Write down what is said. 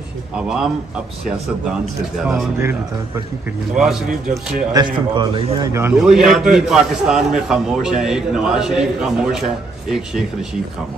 अवाम अब सियासतदान से ज़्यादा हाँ, देख लेता पर की करिए। नवाज शरीफ जब से आए हैं। कॉल आई है जान। दो ही आदमी पाकिस्तान में खामोश हैं, एक नवाज शरीफ खामोश है, एक शेख रशीद खामोश।